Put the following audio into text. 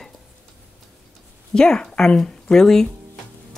Yeah, I'm really